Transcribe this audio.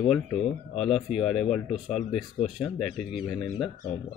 All of you are able to solve this question that is given in the homework.